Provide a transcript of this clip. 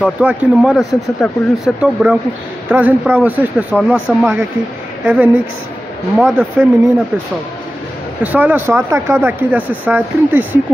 Tô aqui no Moda Center Santa Cruz, no setor branco, trazendo para vocês, pessoal, nossa marca aqui, Evenix, moda feminina, pessoal. Pessoal, olha só, atacado aqui dessa saia, R$ 35.